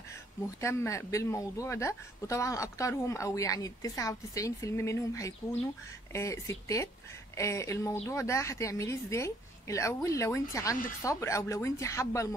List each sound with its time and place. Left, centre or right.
0.1 s speech: centre